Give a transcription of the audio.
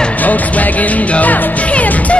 Volkswagen go. Can't.